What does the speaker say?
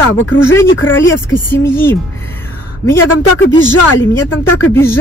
В окружении королевской семьи. Меня там так обижали, меня там так обижали.